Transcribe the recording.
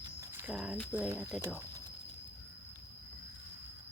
ขาเปื่อยเอาแต่ดอก